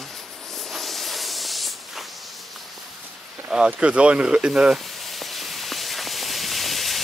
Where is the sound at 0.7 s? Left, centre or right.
Centre.